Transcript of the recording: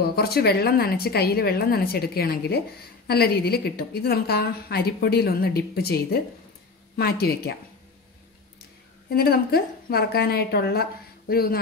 കുറച്ച് വെള്ളം നനച്ച്, കയ്യിൽ വെള്ളം നനച്ചെടുക്കുകയാണെങ്കിൽ നല്ല രീതിയിൽ കിട്ടും. ഇത് നമുക്ക് ആ അരിപ്പൊടിയിലൊന്ന് ഡിപ്പ് ചെയ്ത് മാറ്റി വെക്കാം. എന്നിട്ട് നമുക്ക് വറക്കാനായിട്ടുള്ള ഒരു